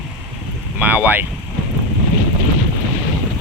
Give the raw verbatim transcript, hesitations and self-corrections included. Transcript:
มาไว